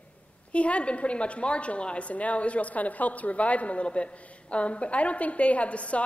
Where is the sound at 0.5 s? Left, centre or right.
Left.